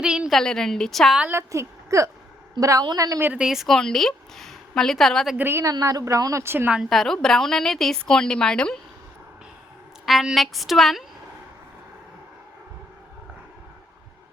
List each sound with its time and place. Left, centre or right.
0.0 s a woman's voice: centre
0.3 s a woman's voice: centre
1.3 s a woman's voice: right
3.3 s a woman's voice: centre
5.4 s speech: right
5.8 s speech: right
6.4 s speech: right
6.9 s a woman's voice: centre
10.1 s a woman's voice: centre